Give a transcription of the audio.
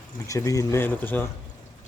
Ibig sabihin may ano to sa.